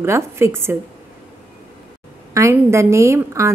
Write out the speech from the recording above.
Fixed. And the name on